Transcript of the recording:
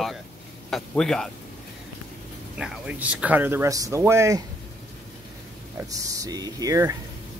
Okay. We got it. Now we just cut her the rest of the way. Let's see here.